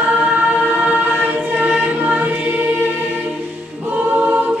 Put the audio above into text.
Morì.